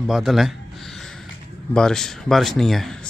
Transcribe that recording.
बादल हैं, बारिश नहीं है।